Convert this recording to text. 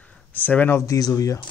7 of these over here.